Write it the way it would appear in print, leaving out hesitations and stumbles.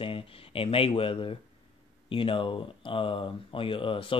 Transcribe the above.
And Mayweather, you know, on your social.